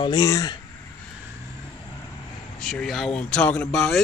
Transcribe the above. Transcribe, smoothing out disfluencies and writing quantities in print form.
In. Show y'all what I'm talking about.